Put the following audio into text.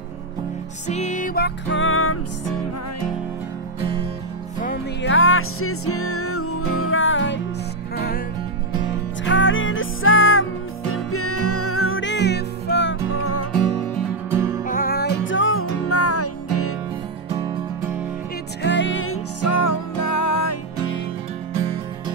See what comes to mind. From the ashes you will rise and turn into something beautiful. I don't mind if it takes all night.